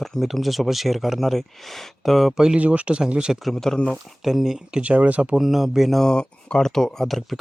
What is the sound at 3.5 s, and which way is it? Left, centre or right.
Speech, centre.